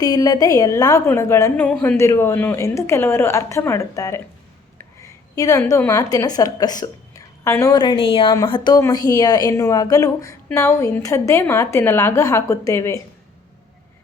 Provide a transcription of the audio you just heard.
ಇಲ್ಲದೆ ಎಲ್ಲ ಗುಣಗಳನ್ನು ಹೊಂದಿರುವವನು ಎಂದು ಕೆಲವರು ಅರ್ಥ ಮಾಡುತ್ತಾರೆ. ಇದೊಂದು ಮಾತಿನ ಸರ್ಕಸ್ಸು. ಅಣೋರಣೀಯ ಮಹತೋ ಮಹೀಯ ಎನ್ನುವಾಗಲೂ ನಾವು ಇಂಥದ್ದೇ ಮಾತಿನ ಲಾಗ ಹಾಕುತ್ತೇವೆ.